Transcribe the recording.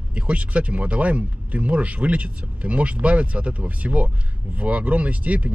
И хочется сказать ему: а давай, ты можешь вылечиться, ты можешь избавиться от этого всего в огромной степени.